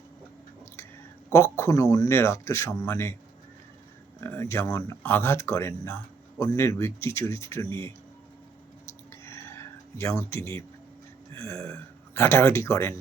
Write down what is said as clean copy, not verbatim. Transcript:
কখনো অন্যের আত্মসম্মানে যেমন আঘাত করেন না, অন্যের ব্যক্তি চরিত্র নিয়ে যেমন তিনি ঘাটাঘাটি করেন।